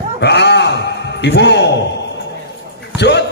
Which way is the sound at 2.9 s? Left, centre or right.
Left.